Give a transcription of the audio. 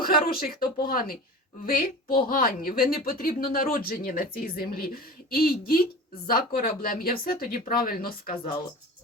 Хороший, хто поганий. Ви погані, ви не потрібно народжені на цій землі. І йдіть за кораблем. Я все тоді правильно сказала.